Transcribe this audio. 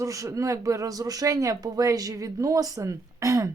Ну, якби розрушення по вежі відносин.